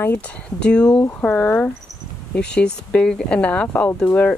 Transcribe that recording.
Might do her, if she's big enough, I'll do her